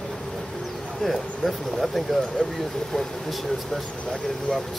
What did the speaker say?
Yeah, definitely. I think every year is important, but this year especially, I get a new opportunity.